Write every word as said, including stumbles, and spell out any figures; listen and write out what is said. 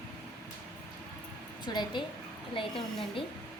చూడైతే ఇలా అయితే ఉందండి.